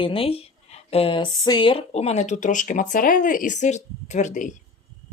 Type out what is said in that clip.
Сир. У мене тут трошки моцарели і сир твердий.